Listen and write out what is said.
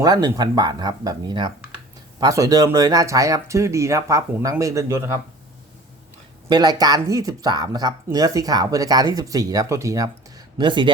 ละ1,000 บาทนะครับ แบบนี้นะครับ พระสวยเดิมเลยน่าใช้นะครับ ชื่อดีนะครับพระผงนั่งเมฆเลื่อนยศนะครับ เป็นรายการที่13นะครับ เนื้อสีขาวเป็นรายการที่14นะครับโทษทีนะครับ เนื้อสีแดง